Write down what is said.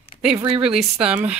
They've re-released them.